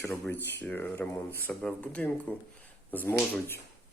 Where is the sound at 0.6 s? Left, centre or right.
Left.